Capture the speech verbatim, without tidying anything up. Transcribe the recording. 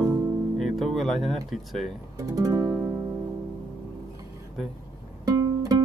Itu wilayahnya di C.